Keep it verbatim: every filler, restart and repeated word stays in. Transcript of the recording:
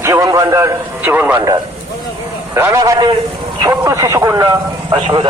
জীবন ভান্ডার, জীবন ভান্ডার। রানাঘাটের ছোট্ট শিশুকন্যা অস্মিতা।